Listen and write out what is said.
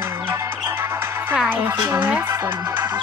Five Oh, so you can mix them.